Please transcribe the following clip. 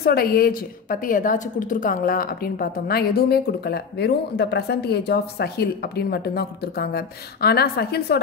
Age பற்றி ஏதாச்சும் கொடுத்துருக்காங்களா அப்படின்னு பார்த்தோம்னா எதுவுமே கொடுக்கல. வெறும் இந்த present age of Sahil அப்படின்னு மட்டும்தான் கொடுத்துருக்காங்க. ஆனால் சஹில்ஸோட